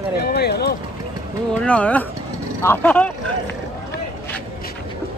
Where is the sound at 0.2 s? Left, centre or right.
Left.